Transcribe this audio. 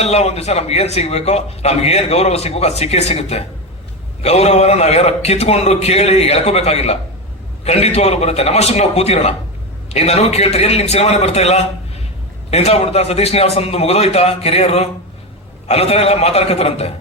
ಒಂದ್ ದಿವಸ ನಮ್ಗೆ ಏನ್ ಸಿಗ್ಬೇಕೋ, ನಮ್ಗೆ ಏನ್ ಗೌರವ ಸಿಗ್ಬೇಕೋ ಅದು ಸಿಕ್ಕೇ ಸಿಗುತ್ತೆ. ಗೌರವನ ನಾವ್ ಯಾರೋ ಕಿತ್ಕೊಂಡು ಕೇಳಿ ಎಳ್ಕೋಬೇಕಾಗಿಲ್ಲ, ಖಂಡಿತವಾಗ್ಲೂ ಬರುತ್ತೆ. ನಮ್ಮಷ್ಟು ನಾವು ಕೂತಿರೋಣ. ಈಗ ನನಗೂ ಕೇಳ್ತಾರೆ, ಎಲ್ಲಿ ನಿಮ್ ಸಿನಿಮಾನೇ ಬರ್ತಾ ಇಲ್ಲ, ನಿಂತ ಬಿಡ್ತಾ, ಸತೀಶ್ ನೀನಾಸಂದು ಮುಗಿದೋಯ್ತಾ ಕೆರಿಯರ್ ಅನ್ನೋ ತರ ಎಲ್ಲ ಮಾತಾಡ್ಕತಾರಂತೆ.